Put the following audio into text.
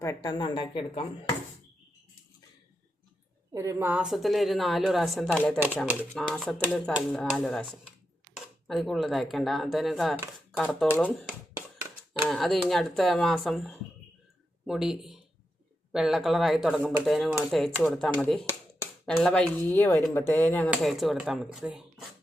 പെട്ടെന്ന് ഉണ്ടാക്കിയെടുക്കാം. ഒരു മാസത്തിലൊരു 4 പ്രാവശ്യം തലയിൽ തേച്ചാൽ മതി. മാസത്തിലൊരു 4 പ്രാവശ്യം, അതിൽ കൂടുതൽ തേക്കണ്ട. അതിന് കറുത്തോളും. അത് കഴിഞ്ഞ് അടുത്ത മാസം മുടി വെള്ള കളറായി തുടങ്ങുമ്പോഴത്തേനും തേച്ച് കൊടുത്താൽ മതി. വെള്ള പയ്യെ വരുമ്പോഴത്തേനും അങ്ങ് തേച്ച് കൊടുത്താൽ മതി.